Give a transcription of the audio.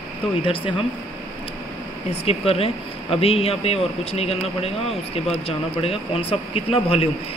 तो इधर से हम स्किप कर रहे हैं अभी यहाँ पे, और कुछ नहीं करना पड़ेगा। उसके बाद जाना पड़ेगा कौन सा कितना वॉल्यूम।